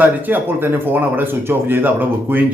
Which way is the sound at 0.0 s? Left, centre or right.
Right.